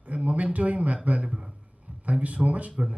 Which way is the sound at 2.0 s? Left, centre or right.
Right.